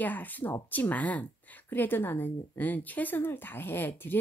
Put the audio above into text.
할 수는 없지만 그래도 나는 최선을 다해.